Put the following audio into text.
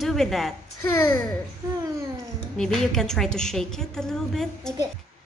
Do with that? Maybe you can try to shake it a little bit. Like it.